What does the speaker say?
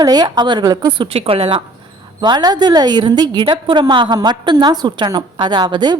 அவர்களுக்கு சுற்றி கொள்ளலாம். வலதுல இருந்து இடப்புறமாக மட்டும்தான் சுற்றணும். அதாவது